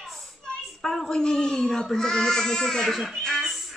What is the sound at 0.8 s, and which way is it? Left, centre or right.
Speech, centre.